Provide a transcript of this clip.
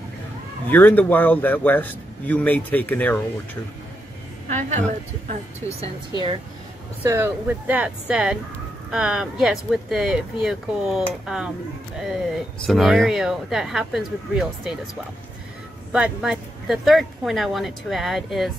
You're in the Wild West, you may take an arrow or two. I have a 2 cents here. So with that said, yes, with the vehicle scenario, that happens with real estate as well. But the third point I wanted to add is